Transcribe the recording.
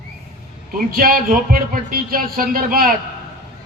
तुमच्या झोपडपट्टीच्या संदर्भात.